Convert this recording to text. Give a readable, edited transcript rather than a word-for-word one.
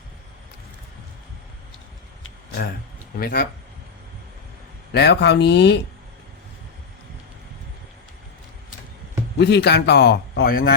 เห็นไหมครับ แล้วคราวนี้ วิธีการต่อยังไง